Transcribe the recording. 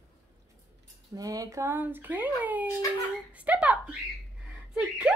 There comes Kiwi. Step up. Say